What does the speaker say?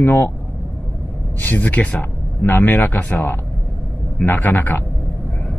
の静けさ、滑らかさはなかなか。